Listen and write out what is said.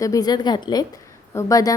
भिजत घातलेत. बदाम.